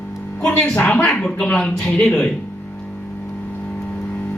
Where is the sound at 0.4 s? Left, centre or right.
Left.